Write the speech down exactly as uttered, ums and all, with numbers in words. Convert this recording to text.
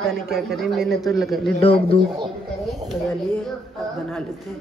पता नहीं क्या करें, मैंने तो लगा ली डॉग दूध लगा लिए, अब बना लेते हैं।